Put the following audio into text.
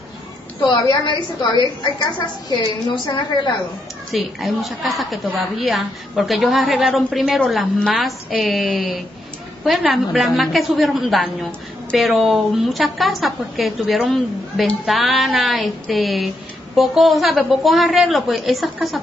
Todavía me dice, todavía hay casas que no se han arreglado. Sí, hay muchas casas que todavía, porque ellos arreglaron primero las más, pues las más que tuvieron daño, pero muchas casas pues que tuvieron ventanas, pocos, ¿sabe? Pocos arreglos, pues esas casas.